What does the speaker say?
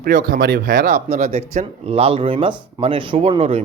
প্রিয় খামারি ভাইয়ারা, আপনারা দেখছেন লাল রুই মাছ, মানে সুবর্ণ রুই।